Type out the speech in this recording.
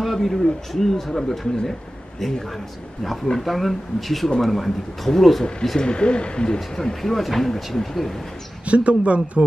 사비를 준 사람들 작년에 냉해가 안 왔어요. 앞으로는 땅은 지수가 많으면 안 되고 더불어서 미생물 꼭 이제 세상에 필요하지 않는가 지금 시대에. 신통방통.